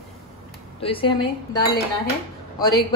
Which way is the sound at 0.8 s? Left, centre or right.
Centre.